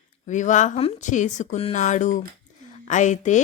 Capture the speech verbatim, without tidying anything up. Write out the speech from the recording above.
వివాహం చేసుకున్నాడు. అయితే.